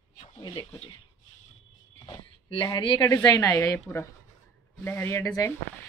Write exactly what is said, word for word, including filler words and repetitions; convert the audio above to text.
ये देखो जी, लहरिए का डिज़ाइन आएगा, ये पूरा लहरिया डिज़ाइन।